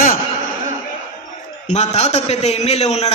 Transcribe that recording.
మా తాత పెద్ద ఎమ్మెల్యే ఉన్నాడు.